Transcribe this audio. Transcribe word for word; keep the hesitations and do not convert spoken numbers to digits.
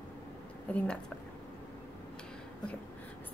I think that's better. Okay.